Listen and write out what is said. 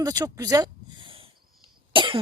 Da çok güzel.